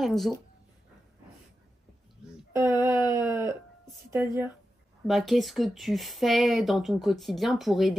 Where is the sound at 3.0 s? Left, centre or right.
Centre.